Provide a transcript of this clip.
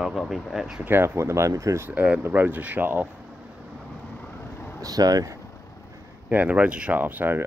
I've got to be extra careful at the moment because the roads are shut off. So, yeah, the roads are shut off, so